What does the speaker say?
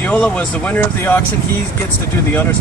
Giola was the winner of the auction. He gets to do the honors.